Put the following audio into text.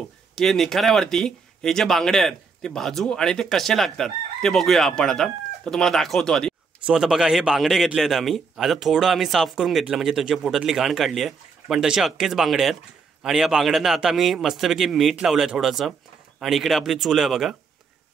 की निखाऱ्यावरती हे जे बांगडे आहेत ते भाजू आणि ते कसे लागतात ते बघूया आपण आता. तर तुम्हाला दाखवतो आधी. सो आता बघा, हे बांगडे घेतले आहेत आम्ही. आता थोडं आम्ही साफ करून घेतलं, म्हणजे त्यांच्या पोटातली घाण काढली आहे, पण तसे अख्खेच बांगडे आहेत. आणि या बांगड्यांना आता आम्ही मस्तपैकी मीठ लावलं आहे थोडंसं. आणि इकडे आपली चूल आहे बघा.